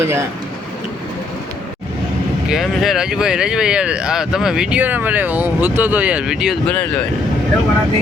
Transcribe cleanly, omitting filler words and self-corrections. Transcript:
કેમ છે રાજુભાઈ? રાજુભાઈ યાર, આ તમે વિડીયો ના બનાવ્યો, હું હૂતો તો યાર, વિડીયો જ બનાવી લો.